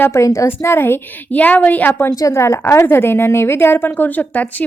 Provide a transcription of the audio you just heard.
पर्यंत असणार आहे. यावेळी आपण चंद्राला अर्घ देणं, नैवेद्य अर्पण करू शकतात.